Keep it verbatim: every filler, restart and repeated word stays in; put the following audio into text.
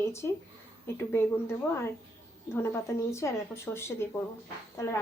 নিয়েছি, একটু বেগুন দেবো আর ধনে পাতা নিয়েছি, আর দেখো সর্ষে দিয়ে করবো। তাহলে।